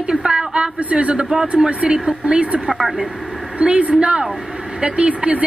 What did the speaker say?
And file officers of the Baltimore City Police Department, please know that these accusations